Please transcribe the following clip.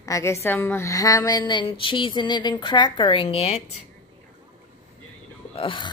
I guess I'm hamming and cheesing it and crackering it. Ugh.